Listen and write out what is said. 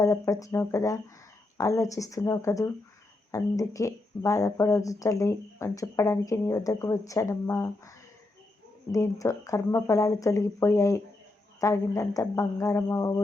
బాధపడుతున్నావు కదా, ఆలోచిస్తున్నావు కదూ, అందుకే బాధపడొద్దు తల్లి అని చెప్పడానికి నీ వద్దకు వచ్చానమ్మా. దీంతో కర్మఫలాలు తొలగిపోయాయి. తాగినంత బంగారం.